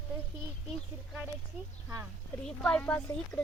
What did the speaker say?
तर ही पेन्सिल काढायची. हा. तर ही पाईप असं इकडे.